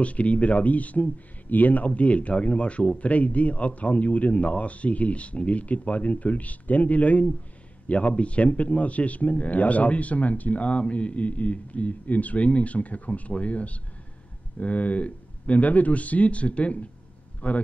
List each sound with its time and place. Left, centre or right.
0.0 s speech: left
2.0 s a man's voice: left